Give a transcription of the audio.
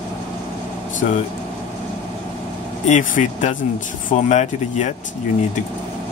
So if it doesn't format it yet, you need to